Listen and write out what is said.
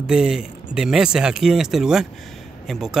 De meses aquí en este lugar, en Bocal.